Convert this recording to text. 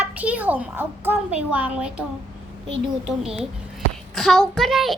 ที่ผมเอากล้องไปวางไว้ตรงไปดูตรงนี้ เขาก็ได้